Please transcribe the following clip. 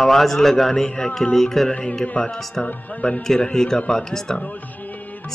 आवाज़ लगानी है कि लेकर रहेंगे पाकिस्तान, बन के रहेगा पाकिस्तान।